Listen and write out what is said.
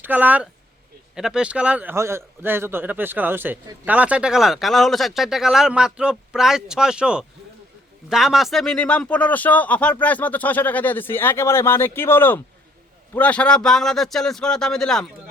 Colour, এটা paste colour তো, এটা পেস্ট কালার হয়েছে। কালার চারটা কালার, কালার হলো চারটা কালার, মাত্র প্রাইস 600। দাম আছে minimum 1500, offer price মাত্র 600 টাকা দিয়ে দিচ্ছি। একেবারে মানে কি বলুম, পুরা সারা বাংলাদেশ চ্যালেঞ্জ করা দামে দিলাম।